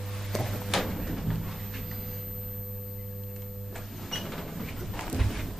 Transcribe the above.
(no speech)